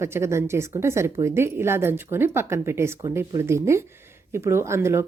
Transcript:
పచ్చగా దంచేసుకుంటే సరిపోయిద్ది. ఇలా దంచుకొని పక్కన పెట్టేసుకోండి. ఇప్పుడు దీన్ని ఇప్పుడు అందులో